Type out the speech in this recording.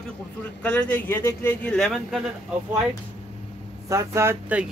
भी खूबसूरत कलर है, ये देख लीजिए, lemon colour, off white, साथ साथ।